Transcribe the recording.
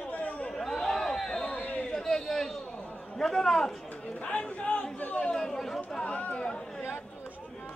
11!